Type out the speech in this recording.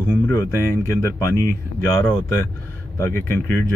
घूम रहे होते हैं, इनके अंदर पानी जा रहा होता है ताकि कंक्रीट जो।